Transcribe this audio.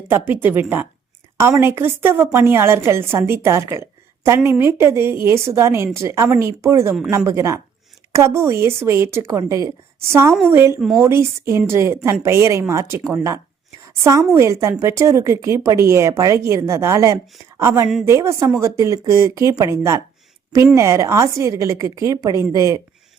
தப்பித்து விட்டான். அவனை கிறிஸ்தவ பணியாளர்கள் சந்தித்தார்கள். தன்னை மீட்டது இயேசுதான் என்று அவன் இப்பொழுதும் நம்புகிறான். கபு இயேசுவை ஏற்றுக்கொண்டு சாமுவேல் மோரிஸ் என்று தன் பெயரை மாற்றிக்கொண்டான். சாமுவேல் தன் பெற்றோருக்கு கீழ்ப்படிய பழகியிருந்ததால அவன் தேவ சமூகத்திற்கு கீழ்ப்படிந்தான். பின்னர் ஆசிரியர்களுக்கு கீழ்ப்படிந்து.